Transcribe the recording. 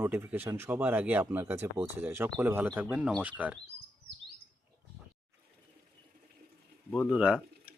Notification সবার আগে আপনার কাছে পৌঁছে যায়। সকলে ভালো থাকবেন, নমস্কার। বন্ধুরা।